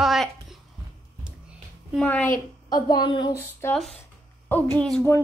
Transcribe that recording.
Got my abominable stuff. Oh geez, one.